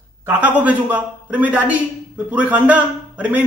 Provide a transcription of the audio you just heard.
काका को भेजूंगा, अरे मेरी दादी, मेरे पूरे खानदान, अरे मेरी।